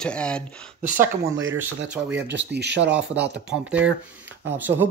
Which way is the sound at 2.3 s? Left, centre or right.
Right.